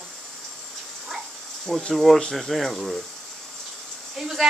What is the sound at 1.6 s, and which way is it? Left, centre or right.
Speech, centre.